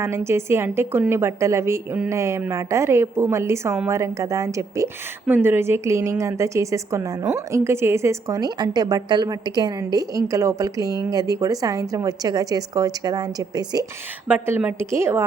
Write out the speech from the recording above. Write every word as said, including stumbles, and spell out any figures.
స్నానం చేసి అంటే కొన్ని బట్టలు అవి ఉన్నాయన్నమాట. రేపు మళ్ళీ సోమవారం కదా అని చెప్పి ముందు రోజే క్లీనింగ్ అంతా చేసేసుకున్నాను. ఇంకా చేసేసుకొని అంటే బట్టలు మట్టుకేనండి, ఇంకా లోపల క్లీనింగ్ అది కూడా సాయంత్రం వచ్చాక చేసుకోవచ్చు కదా అని చెప్పేసి బట్టలు మట్టికి.